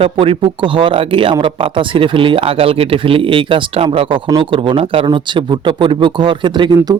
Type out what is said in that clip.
পরিপক্ক হওয়ার আগেই আমরা পাতা ছিঁড়ে ফেলি, আগাল কেটে ফেলি, এই কাজটা আমরা কখনো করব না। কারণ হচ্ছে ভুট্টা পরিপক্ক হওয়ার ক্ষেত্রে কিন্তু